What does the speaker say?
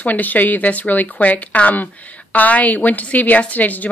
Just wanted to show you this really quick. I went to CVS today to do